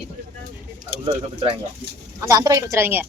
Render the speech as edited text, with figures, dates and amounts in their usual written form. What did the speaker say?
உள்ள இருக்க பிச்சுறாங்க. அந்த அந்த பாக்கெட் வச்சிடாதீங்க.